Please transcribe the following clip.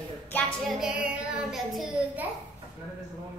Got your girl on the Tuesday.